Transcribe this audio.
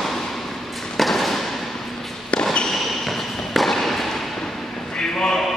3-1.